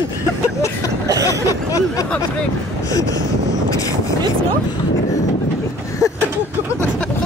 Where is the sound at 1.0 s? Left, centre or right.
Right.